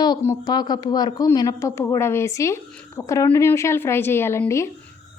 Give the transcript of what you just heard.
ఒక 3/4 కప్పు వరకు మినప్పప్పు కూడా వేసి ఒక 2 నిమిషాలు ఫ్రై చేయాలండి.